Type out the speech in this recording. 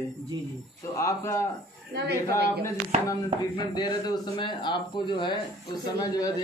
जी जी। तो आपका देखा आपने जिस समय हमने ट्रीटमेंट दे रहे थे उस समय आपको जो है उस समय जो है।